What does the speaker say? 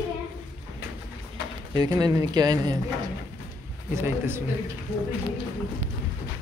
ये देखें ना क्या है ईसाई तस्वीर।